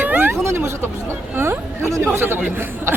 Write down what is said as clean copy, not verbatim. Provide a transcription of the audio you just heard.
오늘 현우님 오셨다 보셨나? 응? 현우님 오셨다 보셨나? 아,